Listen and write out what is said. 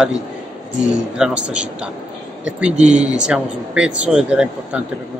Della nostra città. E quindi siamo sul pezzo ed era importante per noi.